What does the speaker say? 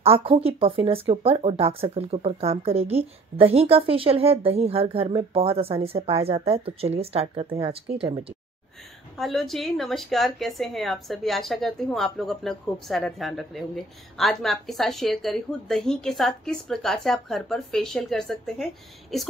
आंखों की पफीनेस के ऊपर और डार्क सर्कल के ऊपर काम करेगी। दही का फेशियल है, दही हर घर में बहुत आसानी से पाया जाता है। तो चलिए स्टार्ट करते हैं आज की रेमेडी। हेलो जी, नमस्कार, कैसे हैं आप सभी? आशा करती हूँ आप लोग अपना खूब सारा ध्यान रख रहे होंगे। आज मैं आपके साथ शेयर कर रही हूँ दही के साथ किस प्रकार से आप घर पर फेशियल कर सकते हैं। इसको।